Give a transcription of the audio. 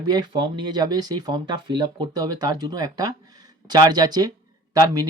RBI form নিয়ে যাবে, সেই ফর্মটা ফিল আপ করতে হবে, তার জন্য একটা চার্জ আছে। তার।